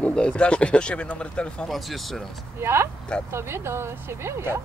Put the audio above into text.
No daj. Dasz mi do siebie numer telefonu? Patrz jeszcze raz. Ja? Tak. Tobie do siebie? Ja? Tak.